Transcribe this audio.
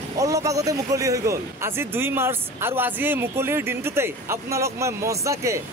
অলপ আগতে মুকলি হৈ গ'ল। আজি 2 মাৰ্চ আৰু আজি এই মুকলিৰ দিনটোতেই আপোনালোক মই মজাকে।